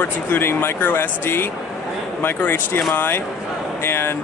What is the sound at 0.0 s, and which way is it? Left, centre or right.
Speech, left.